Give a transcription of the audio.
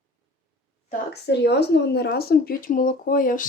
Так, серйозно, вони разом п'ють молоко, я в